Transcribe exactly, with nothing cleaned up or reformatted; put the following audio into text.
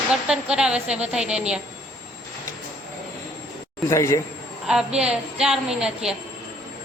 બર્તન કરાવે છે બધાને ત્યાં. થાય છે. આ બે ચાર મહિના થયા.